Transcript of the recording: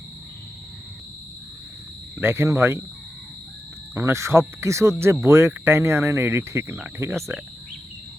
দেখেন ভাই, মানে সব কিছুর যে বইয়ের টাইনে আনেন এটি ঠিক না, ঠিক আছে?